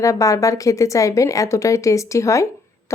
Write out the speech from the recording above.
বারবার খেতে চাইবেন, এতটাই টেস্টি হয়।